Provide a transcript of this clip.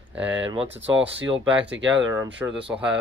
And once it's all sealed back together, I'm sure this will have